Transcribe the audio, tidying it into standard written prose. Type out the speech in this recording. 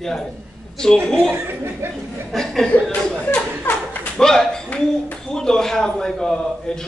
Got it. So who? That's fine. But who don't have like a